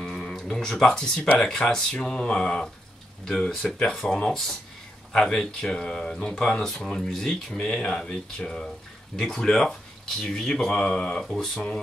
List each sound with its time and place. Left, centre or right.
0.0 s speech: centre
3.3 s speech: centre